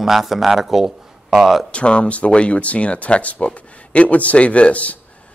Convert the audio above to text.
Mathematical terms the way you would see in a textbook. It would say this.